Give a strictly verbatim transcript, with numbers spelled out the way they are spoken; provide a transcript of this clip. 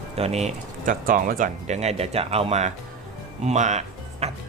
ตัวนี้ก็กองไว้ก่อน เดี๋ยวไงเดี๋ยวจะเอามา มาอัด